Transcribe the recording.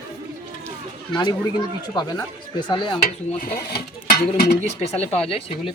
নাড়ি ভুড়ি কিন্তু কিছু পাবে না। স্পেশালে আমাদের শুধুমাত্র যেগুলো মুরগি স্পেশালে পাওয়া যায় সেগুলো।